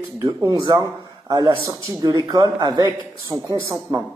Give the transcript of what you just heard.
De 11 ans à la sortie de l'école avec son consentement.